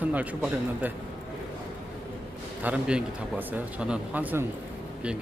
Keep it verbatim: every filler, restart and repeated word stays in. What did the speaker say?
날 출발했는데 다른 비행기 타고 왔어요. 저는 환승 비행기.